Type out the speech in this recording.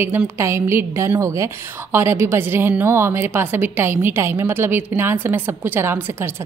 एकदम timely done हो गए। और अभी बज रहे हैं 9 और मेरे पास अभी टाइम ही टाइम है, मतलब इत्मीनान से मैं सब कुछ आराम से कर सकती।